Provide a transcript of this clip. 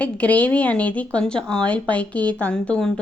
Gravy అనేది కొంచెం oil పైకి తంతు ఉంటుంది.